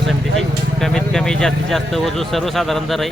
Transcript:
समितीची कमीत कमी, जास्तीत जास्त व जो सर्वसाधारण दर आहे.